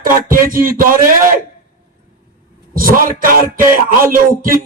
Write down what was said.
টাকা কেজি দরে সরকারকে আলু।